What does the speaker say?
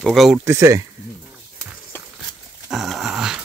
পোকা উঠতেছে।